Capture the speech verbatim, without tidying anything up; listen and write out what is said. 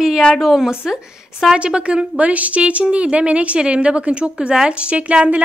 Bir yerde olması. Sadece bakın barış çiçeği için değil de menekşelerim de bakın çok güzel çiçeklendiler.